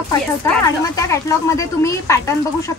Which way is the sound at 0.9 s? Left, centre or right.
Centre.